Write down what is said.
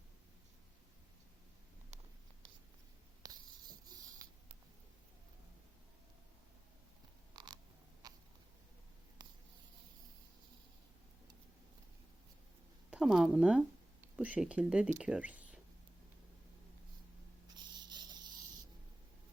Tamamını bu şekilde dikiyoruz.